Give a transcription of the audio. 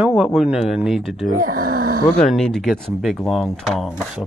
Know what we're going to need to do? We're going to need to get some big long tongs.